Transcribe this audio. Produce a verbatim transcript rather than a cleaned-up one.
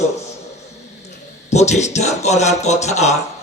প্রতিষ্ঠা করার কথা।